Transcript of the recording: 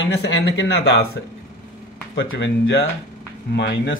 Minus n کنا؟ 10۔ 55 minus.